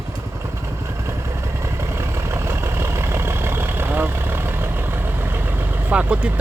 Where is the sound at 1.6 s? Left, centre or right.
Right.